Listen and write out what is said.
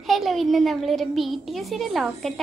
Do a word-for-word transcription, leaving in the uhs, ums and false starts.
Hello, ഇന്ന് നമ്മളൊരു B T എസിന്റെ ലോക്കറ്റ്.